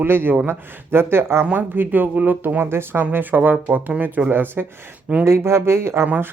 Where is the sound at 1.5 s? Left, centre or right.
Right.